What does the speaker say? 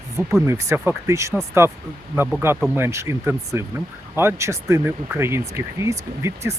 Зупинився фактично, став набагато менш інтенсивним, а частини українських військ відтіснили.